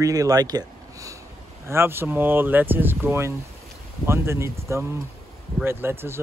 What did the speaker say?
Really like it. I have some more lettuce growing underneath them, red lettuce.